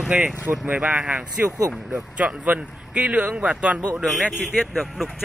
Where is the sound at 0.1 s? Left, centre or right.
Right.